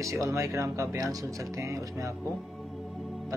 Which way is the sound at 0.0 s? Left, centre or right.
Right.